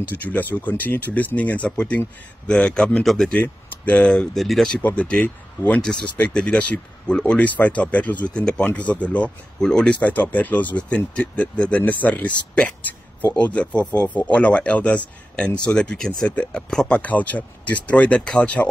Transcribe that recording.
To Julius. We'll continue to listening and supporting the government of the day, the leadership of the day. We won't disrespect the leadership. We'll always fight our battles within the boundaries of the law. We'll always fight our battles within the necessary respect for all our elders, and so that we can set a proper culture, destroy that culture.